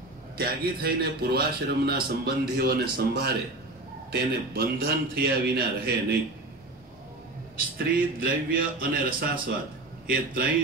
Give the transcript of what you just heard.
ત્યાગી થઈને પૂર્વાશ્રમના સંબંધીઓને સંભાળે તેને બંધન થયા વિના રહે નહીં. સ્ત્રી, દ્રવ્ય અને રસાસ્વાદ એ ત્રણેય.